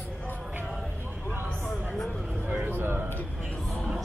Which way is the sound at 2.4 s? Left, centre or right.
Right.